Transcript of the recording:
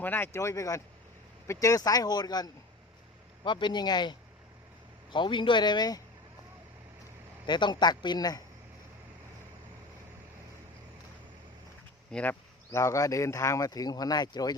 หัวหน้าโจยไปก่อน ไปเจอสายโหดก่อน ว่าเป็นยังไง ขอวิ่งด้วยได้ไหม แต่ต้องตักปินนะ นี่ครับ เราก็เดินทางมาถึงหัวหน้าโจย